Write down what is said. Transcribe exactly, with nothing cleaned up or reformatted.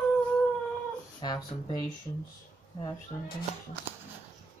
Have some patience. Have some patience.